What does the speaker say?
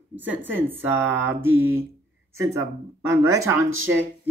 Senza bando alle ciance.